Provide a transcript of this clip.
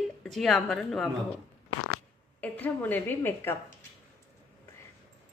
ଝିଅ ଆମର ନୂଆ ବୋହୂ। ଏଥର ମୁଁ ନେବି ମେକଅପ୍।